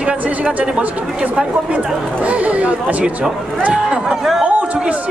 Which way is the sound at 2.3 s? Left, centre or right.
Right.